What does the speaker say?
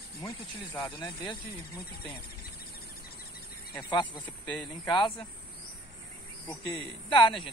Muito utilizado, né? Desde muito tempo. É fácil você ter ele em casa, porque dá, né, gente?